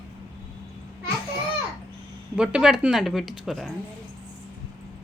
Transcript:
బొట్టు పెడుతుందంట, పెట్టించుకోరా.